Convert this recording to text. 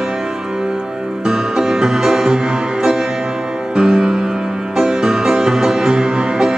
(no speech)